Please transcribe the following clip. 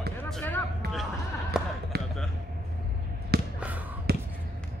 Get up, get up.